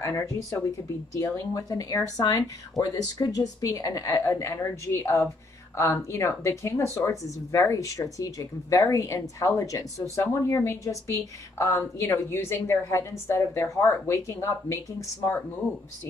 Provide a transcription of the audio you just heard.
Energy, so we could be dealing with an air sign, or this could just be an energy of, you know, the King of Swords is very strategic, very intelligent. So someone here may just be, you know, using their head instead of their heart, waking up, making smart moves.